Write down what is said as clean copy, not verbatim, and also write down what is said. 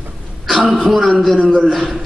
강풍은 안 되는 걸.